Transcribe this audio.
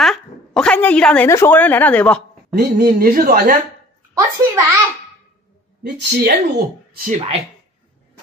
啊！我看你这一张嘴能说过人两张嘴不？你是多少钱？我700。你七眼猪700。